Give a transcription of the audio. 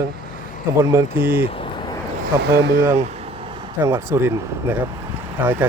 ตำบลเมืองที อำเภอเมือง จังหวัดสุรินทร์นะครับห่างจาก